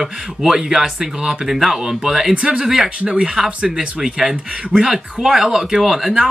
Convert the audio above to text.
What you guys think will happen in that one. But in terms of the action that we have seen this weekend, we had quite a lot go on, and now